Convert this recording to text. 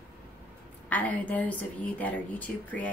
I know those of you that are YouTube creators.